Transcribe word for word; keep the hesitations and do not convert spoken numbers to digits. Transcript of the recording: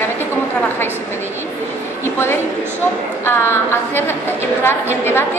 Realmente cómo trabajáis en Medellín y poder incluso a, hacer entrar en debate.